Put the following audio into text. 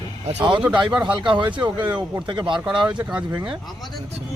আহত ড্রাইভার হালকা হয়েছে, ওকে ওপর থেকে বার করা হয়েছে কাঁচ ভেঙে।